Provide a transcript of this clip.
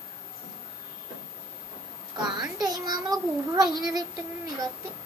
කාන්ට ඇයි මාමලා කූඩු රහින සෙට් එක මේ ගත්තේ?